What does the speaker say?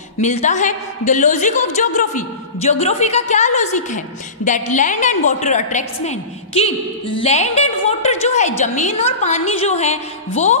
मिलता है। The logic of geography, geography का क्या लॉजिक है? That land and water attracts man, कि land and water जो है, जमीन और पानी जो है वो